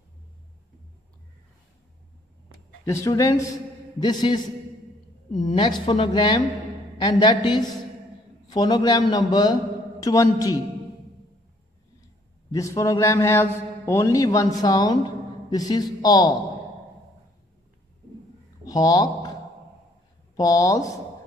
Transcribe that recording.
The students, this is next phonogram, and that is phonogram number 20. This phonogram has only one sound. This is O. Hawk, pause.